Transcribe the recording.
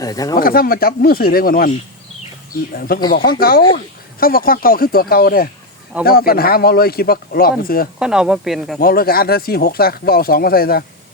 อจัง มันก็ซ้ำมาจับมือซื้อได้วันวันเพิ่นก็บอกของเก่าคำว่าของเก่าคือตัวเก่าเด้ เอาบ่ แต่ว่าปัญหาหมอรวยคิดว่ารอบซื้อ คนเอาบ่เป็นก็ หมอรวยก็อ่านถ้า46ซะบ่เอา2มาใส่ซะ